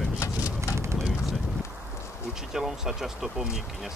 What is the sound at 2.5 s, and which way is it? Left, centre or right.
Speech, centre.